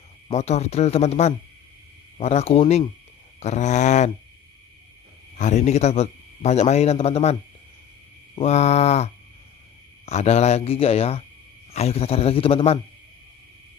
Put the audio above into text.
Motor trail teman-teman. Warna kuning. Keren. Hari ini kita banyak mainan teman-teman. Wah, ada lagi gak ya? Ayo kita cari lagi teman-teman.